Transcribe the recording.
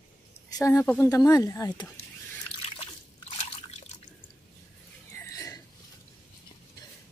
Saan na papunta, mahal? Ah, ito.